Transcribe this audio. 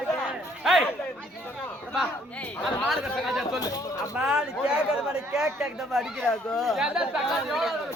ஏய், வா. அந்த மாடு கட்ட சொல்லு. அம்மா, நீ கேட்கற மாதிரி கேட்க கேட்க அடிக்கிறாங்க. எந்த தக்காளி எவ்வளவு?